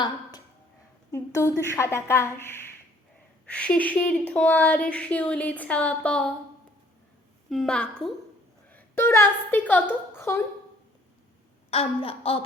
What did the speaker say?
দুধ সাদা কাশ, শিশির ধোঁয়ার শিউলি ছাওয়া পথ। মাকু, তোর আসতে কতক্ষণ? আমরা।